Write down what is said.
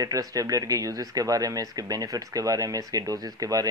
Citrus tablet के uses के बारे में, इसके बेनिफिट्स के बारे में, इसके डोजेस के बारे।